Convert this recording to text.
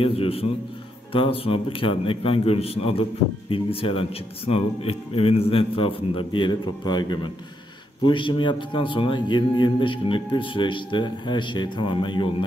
Yazıyorsunuz. Daha sonra bu kağıdın ekran görüntüsünü alıp bilgisayardan çıktısını alıp evinizin etrafında bir yere toprağa gömün. Bu işlemi yaptıktan sonra 20-25 günlük bir süreçte her şey tamamen yoluna.